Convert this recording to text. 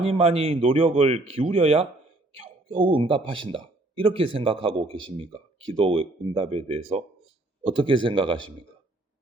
많이 노력을 기울여야 겨우겨우 응답하신다, 이렇게 생각하고 계십니까? 기도 응답에 대해서 어떻게 생각하십니까?